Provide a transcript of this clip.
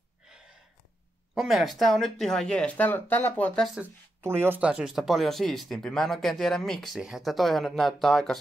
Mun mielestä tää on nyt ihan jees. Tällä puolella tästä tuli jostain syystä paljon siistimpi. Mä en oikein tiedä miksi. Että toihan nyt näyttää aika.